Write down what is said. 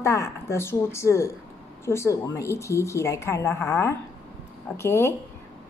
大的数字，就是我们一题一题来看了哈。OK。